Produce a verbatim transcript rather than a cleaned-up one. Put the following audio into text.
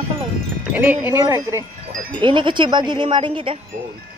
Ini ini lagi. Ini kecil bagi lima ringgit ya.